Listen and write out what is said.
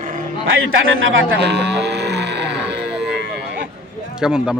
ভাই, টানেন না বা টানেন না। কেমন দাম?